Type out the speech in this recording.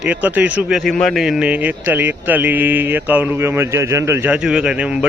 31 રૂપિયાથી માંડીને 41, 41, 51 રૂપિયામાં જનરલ જાજુ વેચાય ને એમ.